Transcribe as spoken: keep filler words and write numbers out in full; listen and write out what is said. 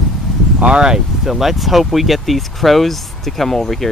All right, so let's hope we get these crows to come over here.